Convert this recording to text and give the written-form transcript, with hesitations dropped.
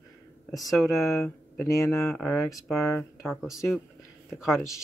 A soda, banana, RX bar, taco soup, the cottage